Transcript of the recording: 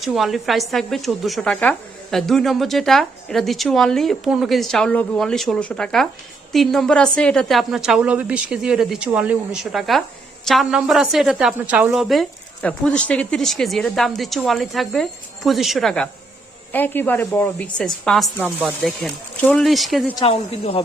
Only price থাকবে 1400 টাকা। 2 নম্বর যেটা, এটা দিচ্ছি ওনলি 15 কেজি চাউল হবে, ওনলি 1600 টাকা। 3 নম্বর আছে, এটাতে আপনার চাউল হবে 20 কেজি, এটা দিচ্ছি ওনলি 1900 টাকা। 4 নম্বর আছে, এটাতে আপনার চাউল হবে 25 থেকে 30 কেজি, এটার দাম দিচ্ছি ওনলি থাকবে 2500 টাকা। একেবারে বড় big size. 5 number দেখেন, 40 কেজি চাউল কিন্তু হবে।